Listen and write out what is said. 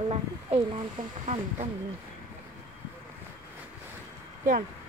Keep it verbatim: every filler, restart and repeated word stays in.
Vallahi hiç eğlencem kalmadı ama neyse. Gel.